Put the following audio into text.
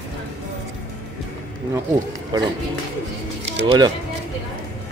Uno, perdón. Se voló.